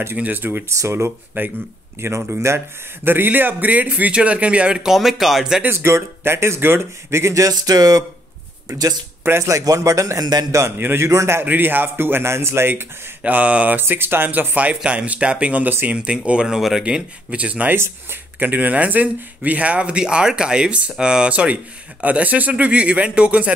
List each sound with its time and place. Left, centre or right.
0.2 s a man's voice: right
0.7 s speech: right
1.4 s a man's voice: right
2.2 s speech: right; by 4.9 s centre
4.9 s speech: centre
5.7 s a man's voice: right
9.5 s a man's voice: right
10.8 s a man's voice: right
11.1 s a man's voice: right
11.4 s a man's voice: right
13.2 s speech: right
13.7 s a man's voice: right